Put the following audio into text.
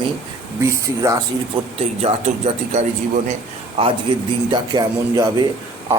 বৃশ্চিক রাশির প্রত্যেক জাতক জাতিকারী জীবনে আজকের দিনটা কেমন যাবে?